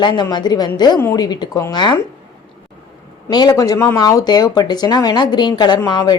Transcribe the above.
இந்த மாதிரி வந்து மூடி விட்டுக்கோங்க. மேலே கொஞ்சமாக மாவு தேவைப்பட்டுச்சுன்னா வேணால் க்ரீன் கலர் மாவு.